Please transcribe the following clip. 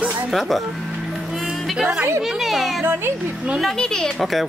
Kenapa? Because no need. No need it. Okay.